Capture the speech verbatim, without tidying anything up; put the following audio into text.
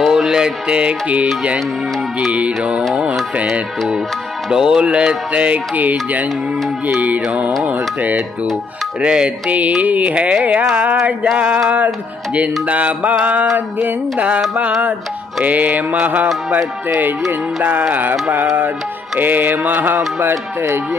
दौलत की जंजीरों से तू, दौलत की जंजीरों से तू रहती है आजाद। जिंदाबाद जिंदाबाद ए मोहब्बत जिंदाबाद, ए मोहब्बत।